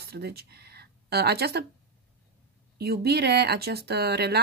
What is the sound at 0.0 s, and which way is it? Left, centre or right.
Speech, right.